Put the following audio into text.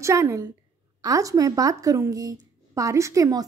Channel. आज मैं बात करूंगी बारिश के मौसम।